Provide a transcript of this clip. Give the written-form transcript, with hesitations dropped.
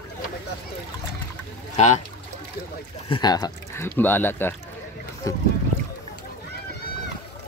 Ha? Bahala ka.